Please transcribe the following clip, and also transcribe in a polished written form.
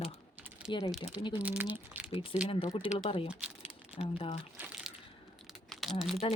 ഈ ഒരു ഐറ്റം കുഞ്ഞു കുഞ്ഞ് ബീഡ്സ്. ഇതിനെന്തോ കുട്ടികൾ പറയും, എന്താ ഇത്.